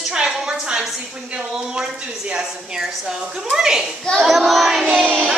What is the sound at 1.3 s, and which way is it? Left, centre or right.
Speech, centre.